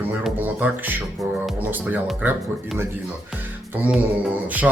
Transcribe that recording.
Ми робимо так, щоб воно стояло крепко і надійно. Тому.